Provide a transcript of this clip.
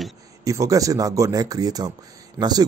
E forget say na God na create am. Na so.